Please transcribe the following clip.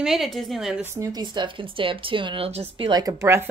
Made at Disneyland, the Snoopy stuff can stay up too, and it'll just be like a breath